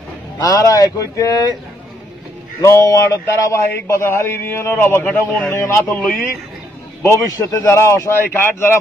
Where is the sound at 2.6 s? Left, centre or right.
Left.